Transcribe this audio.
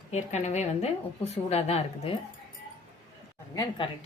ஏற்கனவே வந்து உப்பு சூடாக தான் இருக்குது. பாருங்கள், கரெக்டாக.